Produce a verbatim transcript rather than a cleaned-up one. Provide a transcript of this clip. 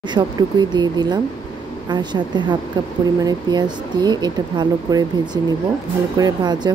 সবটুকুই দিয়ে দিলাম। আর সাথে হাফ কাপ পরিমাণে পেঁয়াজ দিয়ে এটা ভালো করে ভেজে নিব। ভালো করে ভাজা।